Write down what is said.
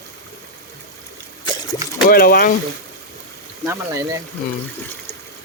โอ้ย ระวัง น้ำมันไหลแรง